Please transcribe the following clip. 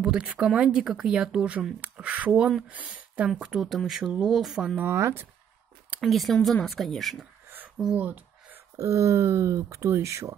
Работать в команде, как и я тоже. Шон, там кто там еще, Лол, фанат. Если он за нас, конечно. Вот. Кто еще?